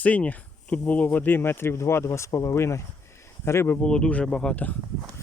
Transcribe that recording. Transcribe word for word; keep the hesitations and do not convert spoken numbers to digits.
Синє, тут було води метрів два-два з половиною. Риби було дуже багато.